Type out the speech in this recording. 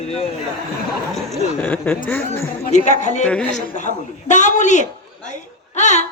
एका खाली एक अशा 10 मुली. 10 मुली आहेत. नाही. हा.